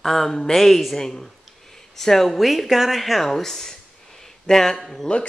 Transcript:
Amazing. So we've got a house that looks